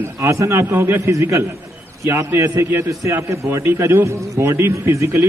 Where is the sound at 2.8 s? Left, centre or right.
Right.